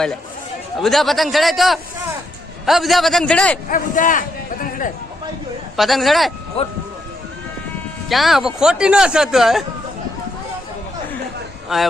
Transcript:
એટલે બધા પતંગ ચડાય તો, હા, બધા પતંગ ચડાય, પતંગ ચડાય. ક્યાં ખોટી ન થતો. આ.